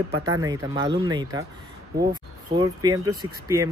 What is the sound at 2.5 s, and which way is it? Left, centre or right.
Speech, centre.